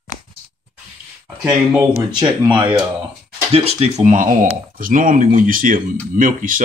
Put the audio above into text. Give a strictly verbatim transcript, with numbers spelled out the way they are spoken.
I came over and checked my uh, dipstick for my oil, because normally when you see a milky